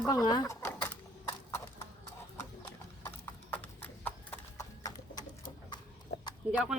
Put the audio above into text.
Ah. Hindi ako.